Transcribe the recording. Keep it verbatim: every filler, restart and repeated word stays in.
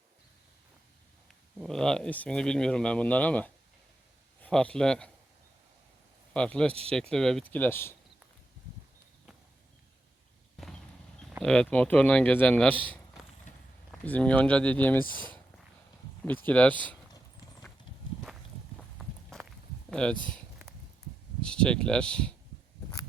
Bu da ismini bilmiyorum ben bunlar ama farklı farklı çiçekli ve bitkiler. Evet, motorla gezenler. Bizim yonca dediğimiz bitkiler. Evet. Çiçekler.